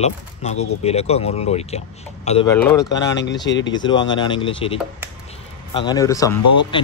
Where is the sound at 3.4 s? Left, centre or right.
Left.